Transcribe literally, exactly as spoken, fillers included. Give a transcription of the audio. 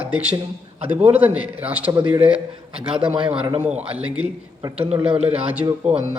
അധ്യക്ഷനും അതുപോലെ തന്നെ രാഷ്ട്രപതിയുടെ അഗാധമായ മരണമോ അല്ലെങ്കിൽ പെട്ടെന്നുള്ള വല്ല രാജിവെപ്പോ വന്നാൽ.